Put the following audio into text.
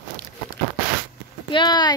Rồi.